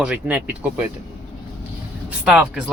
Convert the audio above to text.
Можуть не підкопити. Вставки з